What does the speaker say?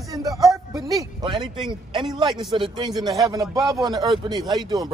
In the earth beneath. Or anything, any likeness of the things in the heaven above or in the earth beneath. How you doing, bro?